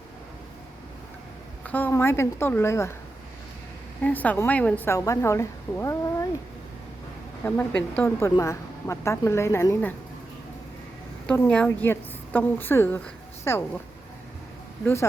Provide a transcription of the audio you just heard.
เขาเอาไม้เป๋นต้นเลยว่ะ เนี่ย เสาไม้เหมือนเสาบ้านเฮาเลย ว้าย ถ้าไม้เป๋นต้นเปิ้นมาตัดมันเลยนะนี่นะ ต้นยาวเหยียดตรงซื่อเสา ดูเสา